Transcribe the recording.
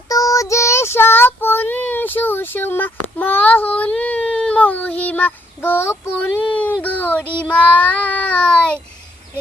তো যে স্বপন সুষমা মোহন মহিমা গোপন গরিমায়।